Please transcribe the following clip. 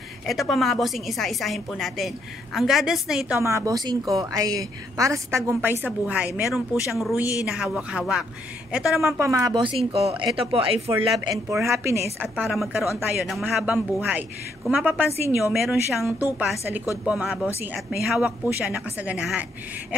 Ito po mga bossing, isa-isahin po natin. Ang goddess na ito mga bossing ko ay para sa tagumpay sa buhay. Meron po siyang ruyi na hawak-hawak. Ito naman po mga bossing ko, ito po ay for love and for happiness at para magkaroon tayo ng mahabang buhay. Kung mapapansin nyo, meron siyang tupa sa likod po mga bossing at may hawak po siya na kasaganahan.